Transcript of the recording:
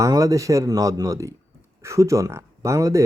বাংলাদেশের নদ নদী। সূচনা। বাংলাদেশ।